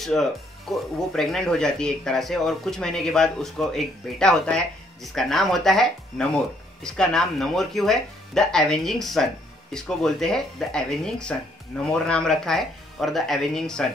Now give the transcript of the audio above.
को वो प्रेग्नेंट हो जाती है एक तरह से, और कुछ महीने के बाद उसको एक बेटा होता है जिसका नाम होता है नमोर। इसका नाम नमोर क्यों है? The avenging सन, इसको बोलते हैं the avenging सन, नमोर नाम रखा है और the avenging sun.